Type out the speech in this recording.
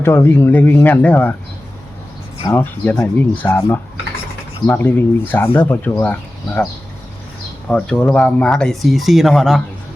โจวิ่งเรียกวิ่งแม่นได้ป่ะ เอาเขียนให้วิ่ง3เนาะ มักเรียกวิ่งวิ่ง3เด้อพ่อโจว่านะครับ พ่อโจระว่าหมาไก่ซีซีเนาะพ่อเนาะ